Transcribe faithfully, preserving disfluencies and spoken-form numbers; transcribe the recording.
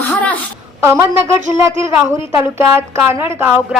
अहमदनगर जिल्ह्यातील राहुरी तालुक्यात कानडगाव.